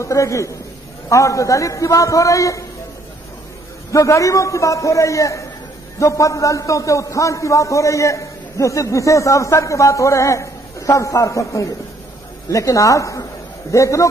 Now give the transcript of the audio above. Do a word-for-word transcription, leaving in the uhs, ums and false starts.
उतरेगी। और जो दलित की बात हो रही है, जो गरीबों की बात हो रही है, जो पद दलितों के उत्थान की बात हो रही है, जो सिर्फ विशेष अवसर की बात हो रहे हैं, सब सार्थक होंगे। लेकिन आज देखने।